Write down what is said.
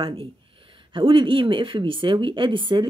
عن إيه؟ هقول ال EMF بيساوي ادي السالب.